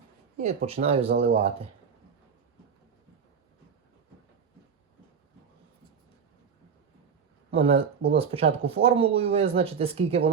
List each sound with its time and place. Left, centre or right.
0.3 s speech: right
7.5 s speech: right